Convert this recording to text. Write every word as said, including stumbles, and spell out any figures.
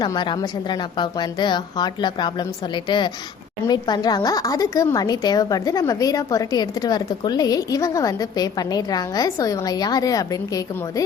நம்ம ராமச்சந்திரன் அப்பாவுக்கு வந்து ஹார்ட்ல ப்ராப்ளம் சொல்லிட்டு அட்மிட் பண்ணுறாங்க. அதுக்கு மணி தேவைப்படுது. நம்ம வீரா புரட்டி எடுத்துகிட்டு வரதுக்குள்ளேயே இவங்க வந்து பே பண்ணிடுறாங்க. ஸோ இவங்க யார் அப்படின்னு கேட்கும்போது.